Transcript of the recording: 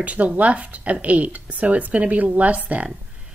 To the left of 8, so it's going to be less than.